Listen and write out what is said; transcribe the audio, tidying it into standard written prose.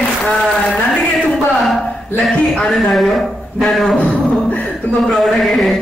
ನನಗೆ ತುಂಬಾ lucky Anand audio. ನಾನು ತುಂಬಾ ಪ್ರೌಡ್ ಆಗಿ ಹೇಳ್ತೀನಿ.